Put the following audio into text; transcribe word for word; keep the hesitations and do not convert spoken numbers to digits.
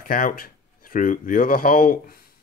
Out through the other hole.